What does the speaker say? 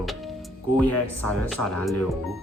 ကိုယ့်ရဲ့စာရွက်စာတမ်းလေးကို။